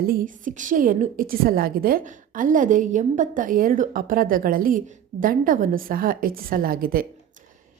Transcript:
ಶಿಕ್ಷೆಯನ್ನು ಹೆಚ್ಚಿಸಲಾಗಿದೆ. ಅಲ್ಲದೆ 82 ಅಪರಾಧಗಳಲ್ಲಿ ದಂಡವನ್ನು ಸಹ ಹೆಚ್ಚಿಸಲಾಗಿದೆ.